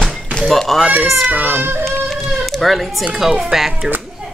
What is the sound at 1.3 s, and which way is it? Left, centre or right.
Speech, right.